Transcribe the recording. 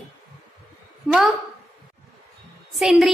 व सेंद्रिय.